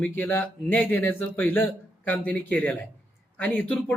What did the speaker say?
भूमिकेला न्याय देण्याचं पहिलं काम त्यांनी केलेलं आहे आणि इथून पुढे.